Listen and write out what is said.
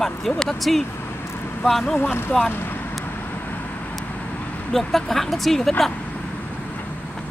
Bản thiếu của taxi và nó hoàn toàn được các hãng taxi người ta đặt.